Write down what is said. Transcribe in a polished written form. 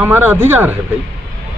हमारा अधिकार है भाई।